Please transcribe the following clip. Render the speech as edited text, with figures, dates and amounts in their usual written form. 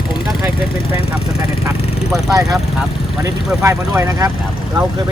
ผมถ้าใครเคยเป็นแฟนคลับสแตนตัดพี่บอยฝ้ายครับ ครับ วันนี้พี่บอยฝ้ายมาด้วยนะครับ ครับ เราเคยไป